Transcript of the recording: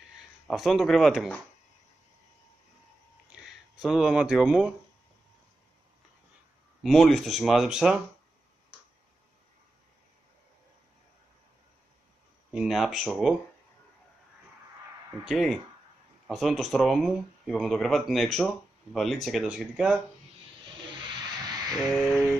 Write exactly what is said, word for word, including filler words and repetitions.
Αυτό είναι το κρεβάτι μου. Αυτό είναι το δωμάτιό μου. Μόλις το σημάζεψα. Είναι άψογο. Οκ. Αυτό είναι το στρώμα μου. Είπαμε το κρεβάτι είναι έξω. Βαλίτσα και τα σχετικά. Ε,